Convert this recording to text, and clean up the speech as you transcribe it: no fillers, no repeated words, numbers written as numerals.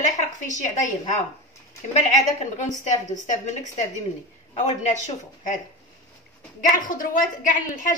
لا يحرق فيه شي عضيم. ها كما العادة كنبغيو نستافدوا، استافد منك استافدي مني. ها هو البنات شوفوا هذا كاع الخضروات، كاع الحاجة.